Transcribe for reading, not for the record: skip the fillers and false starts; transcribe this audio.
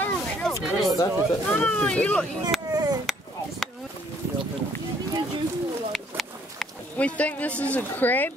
We think this is a crab.